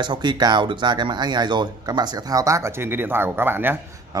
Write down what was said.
Sau khi cào được ra cái mã như này rồi, các bạn sẽ thao tác ở trên cái điện thoại của các bạn nhé.